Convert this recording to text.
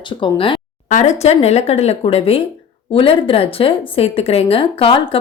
அரைச்சிக்கோங்க. அரைச்ச நிலக்கடலை கூடவே உலர் திராட்சை சேர்த்துக்கிறேங்க. 1/4 கப்.